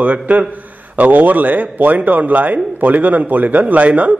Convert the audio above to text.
Vector overlay, point on line, polygon on polygon, line on